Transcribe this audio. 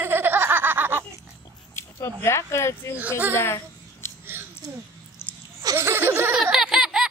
அப்புறம் Black colour cream கேக்குதா?